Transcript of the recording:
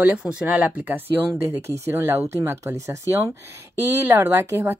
No le funciona la aplicación desde que hicieron la última actualización y la verdad que es bastante